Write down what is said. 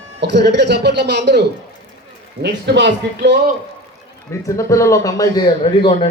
ఒకసారి గట్టిగా చెప్పట్లమ్మా అందరూ. నెక్స్ట్ మా స్కిట్లో మీ చిన్నపిల్లలు ఒక అమ్మాయి చేయాలి, రెడీగా ఉండండి.